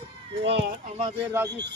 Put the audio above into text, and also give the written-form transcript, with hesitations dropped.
এবার আমাদের রাজীব।